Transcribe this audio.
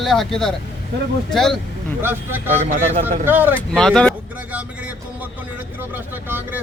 ಹಾಕಿದ್ದಾರೆ. ಜೈಲ್ ಭ್ರಷ್ಟ ಕಾಂಗ್ರೆಸ್ ಸರ್ಕಾರಕ್ಕೆ, ಉಗ್ರಗಾಮಿಗಳಿಗೆ ಕುಮ್ಮಕ್ಕು ನೀಡುತ್ತಿರುವ ಭ್ರಷ್ಟ ಕಾಂಗ್ರೆಸ್.